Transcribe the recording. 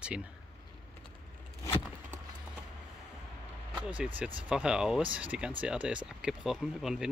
Ziehen. So sieht es jetzt vorher aus. Die ganze Erde ist abgebrochen über den Wind.